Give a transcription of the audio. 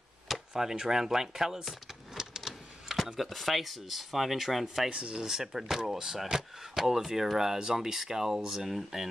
5-inch round blank colours. I've got the faces, 5-inch round faces as a separate drawer, so all of your zombie skulls and